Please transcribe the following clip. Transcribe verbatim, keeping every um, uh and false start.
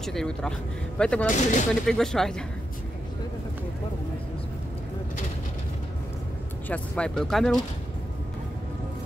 четыре утра. Поэтому нас уже никто не приглашает. Что это такое? Парома здесь. Сейчас свайпаю камеру.